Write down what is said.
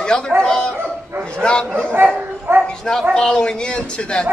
The other dog is not moving. He's not following into that.